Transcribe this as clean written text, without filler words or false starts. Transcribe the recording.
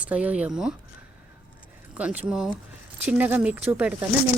వస్తాయో ఏమో. కొంచెము చిన్నగా మీకు చూపెడతాను. నేను.